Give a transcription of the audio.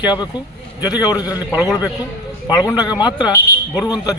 ಆಗಬೇಕು. ಜೊತೆಗೆ ಅವರು ಇದರಲ್ಲಿ ಪಾಲ್ಗೊಳ್ಬೇಕು. ಪಾಲ್ಗೊಂಡಾಗ ಮಾತ್ರ ಬರುವಂಥ.